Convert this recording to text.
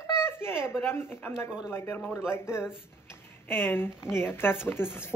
Yeah, but I'm not gonna hold it like that. I'm gonna hold it like this. And yeah, that's what this is for.